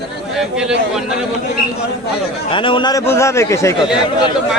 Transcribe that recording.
হ্যাঁ, ওনারে বুঝাবে কে সেই কথা?